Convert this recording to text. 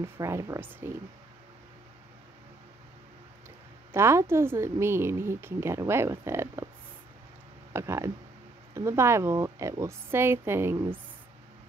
For adversity. That doesn't mean he can get away with it. That's okay. In the Bible, it will say things.